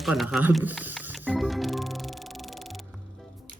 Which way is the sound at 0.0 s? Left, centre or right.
Centre.